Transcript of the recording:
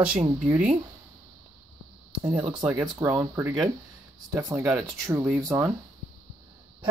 Blushing Beauty, and it looks like it's growing pretty good. It's definitely got its true leaves on.